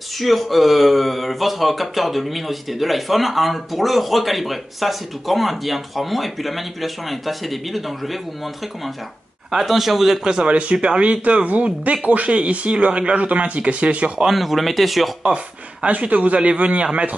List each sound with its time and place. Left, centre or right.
0.2 s speech: centre
9.5 s speech: centre
10.2 s speech: right
14.2 s speech: centre
15.3 s speech: right